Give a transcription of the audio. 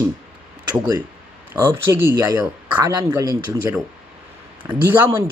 족을 없애기 위하여 가난 걸린 증세로 네가 먼저.